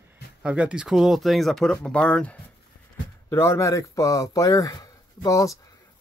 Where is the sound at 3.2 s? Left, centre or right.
Left.